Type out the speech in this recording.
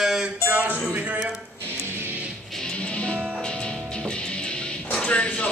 Josh, let me hear you. Turn yourself.